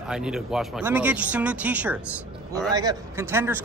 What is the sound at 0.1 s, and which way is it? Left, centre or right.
A man's voice, centre.